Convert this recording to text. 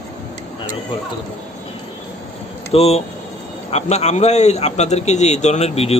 তো আমরা আপনাদেরকে যে এই ধরনের ভিডিও।